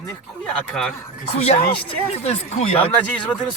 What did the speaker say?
Kujakach. Nie słyszeliście? Co to jest kujak? Mam nadzieję, że będę.